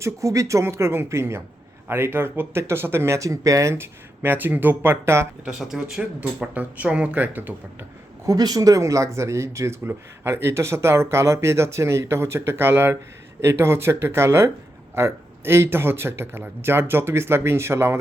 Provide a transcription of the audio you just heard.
খুবই চমৎকার এবং প্রিমিয়াম। আর এটার প্রত্যেকটার সাথে matching pant, matching dupatta. এটার সাথে হচ্ছে দোপাট্টা, চমৎকার একটা দোপাট্টা, খুবই সুন্দর এবং লাক্সারি এই ড্রেসগুলো। আর এটার সাথে আরও কালার পেয়ে যাচ্ছেন। এইটা হচ্ছে একটা কালার, এটা হচ্ছে একটা কালার, আর এইটা হচ্ছে একটা কালার। যার যত পিস লাগবে ইনশাল্লাহ আমাদের।